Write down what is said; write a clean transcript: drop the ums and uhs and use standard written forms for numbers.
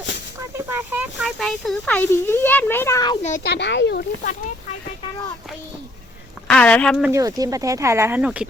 ก็ที่ประเทศไทยไปซื้อไซบีเรียนไม่ได้เลยจะได้อยู่ที่ประเทศไทยไปตลอดปี แล้วถ้ามันอยู่ที่ประเทศไทยแล้วถ้าหนูคิด